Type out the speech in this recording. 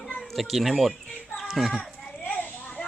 จะกินให้หมด